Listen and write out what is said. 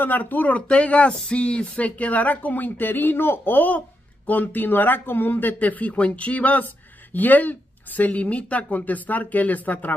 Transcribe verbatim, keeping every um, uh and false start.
Arturo Ortega si se quedará como interino o continuará como un D T fijo en Chivas, y él se limita a contestar que él está trabajando.